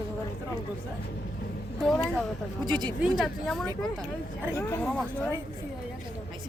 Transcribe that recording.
জি।